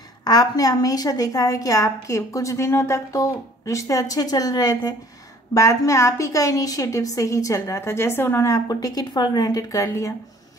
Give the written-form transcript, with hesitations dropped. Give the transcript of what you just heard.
आपने हमेशा देखा है कि आपके कुछ दिनों तक तो रिश्ते अच्छे चल रहे थे, बाद में आप ही का इनिशिएटिव से ही चल रहा था, जैसे उन्होंने आपको take it for granted कर लिया।